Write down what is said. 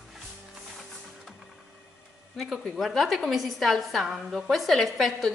Ecco qui, guardate come si sta alzando. Questo è l'effetto.